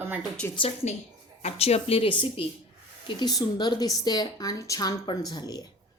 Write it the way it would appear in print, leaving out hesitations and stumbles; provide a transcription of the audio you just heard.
टोमॅटोची चटणी. आजची आपली रेसिपी किती सुंदर दिसते आणि छान पण झाली आहे.